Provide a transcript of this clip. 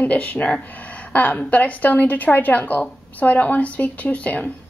Conditioner. But I still need to try Jungle, so I don't want to speak too soon.